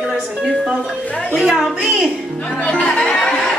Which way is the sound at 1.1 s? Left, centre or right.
Left.